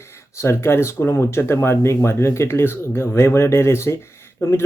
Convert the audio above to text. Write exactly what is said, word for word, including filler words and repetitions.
સરકારી સ્કૂલોમાં ઉચ્ચતર માધ્યમિક, માધ્યમિક કેટલી વયમર્યાદા રહેશે? તો મિત્રો.